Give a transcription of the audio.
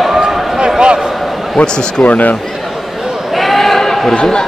What's the score now? What is it?